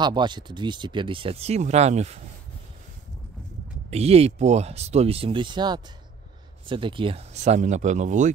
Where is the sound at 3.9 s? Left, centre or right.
Right.